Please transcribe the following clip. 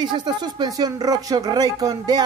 Esta suspensión RockShox Recon de